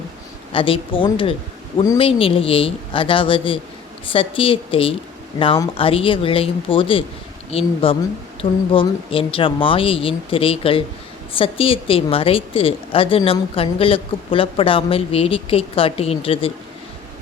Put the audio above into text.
அதை போன்று உண்மை நிலையை, அதாவது சத்தியத்தை நாம் அறிய விழையும் போது இன்பம் துன்பம் என்ற மாயையின் திரைகள் சத்தியத்தை மறைத்து அது நம் கண்களுக்கு புலப்படாமல் வேடிக்கை காட்டுகின்றது.